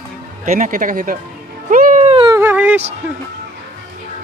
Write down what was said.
Kena kita ke situ. Guys.